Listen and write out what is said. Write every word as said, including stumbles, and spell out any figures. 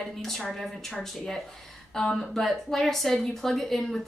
It needs charge. I haven't charged it yet. Um, but like I said, you plug it in with